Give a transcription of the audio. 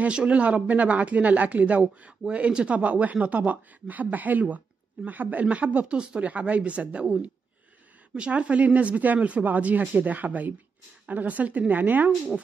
قولي لها ربنا بعت لنا الأكل ده، وانت طبق وإحنا طبق. المحبة حلوة، المحبة بتستر يا حبايبي صدقوني. مش عارفه ليه الناس بتعمل في بعضيها كده يا حبايبي. أنا غسلت النعناع.